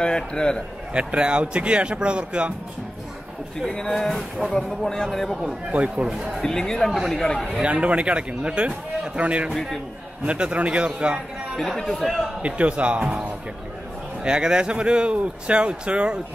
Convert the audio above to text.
8:30 വരെ. 8:30. ഉച്ചയ്ക്ക് ശേഷം എപ്പോഴാണ് തുറക്കുക? ഉച്ചയ്ക്ക് ഇങ്ങനെ തുടർന്ന് പോകണമെങ്കിൽ അങ്ങനെ പോയിക്കോളും. പോയിക്കോളും. ഇല്ലെങ്കിൽ 2 മണിക്ക് അടയ്ക്കും. 2 മണിക്ക് അടയ്ക്കും. എന്നിട്ട് എത്ര മണി വീട്ടിൽ പോകും. എന്നിട്ട് എത്ര മണിക്ക് തുറക്കുക? പിന്നെ പിറ്റേ ദിവസം. പിറ്റേ ദിവസം. ആ, ഓക്കെ ഓക്കെ. ഏകദേശം ഒരു ഉച്ച ഉച്ച.